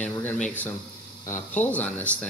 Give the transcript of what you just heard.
And we're going to make some pulls on this thing.